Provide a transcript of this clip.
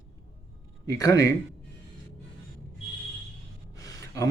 এখানে।